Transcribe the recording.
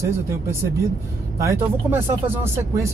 Eu tenho percebido, tá? Então eu vou começar a fazer uma sequência.